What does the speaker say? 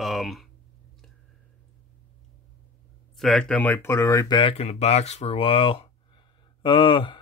In fact, I might put it right back in the box for a while.